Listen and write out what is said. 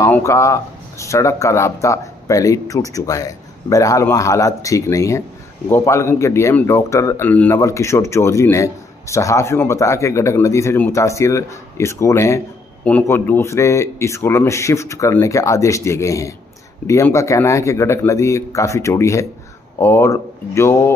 गांव का सड़क का राब्ता पहले ही टूट चुका है। बहरहाल वहाँ हालात ठीक नहीं हैं। गोपालगंज के डीएम डॉक्टर नवल किशोर चौधरी ने सहाफ़ियों को बताया कि गंडक नदी से जो मुतासिर स्कूल हैं उनको दूसरे स्कूलों में शिफ्ट करने के आदेश दिए गए हैं। डीएम का कहना है कि गंडक नदी काफ़ी चौड़ी है और जो